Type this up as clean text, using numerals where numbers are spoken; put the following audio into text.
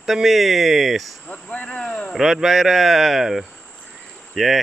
Temis. Road viral. Road viral. Yeah.